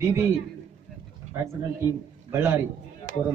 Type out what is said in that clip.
BB badminton team Ballari.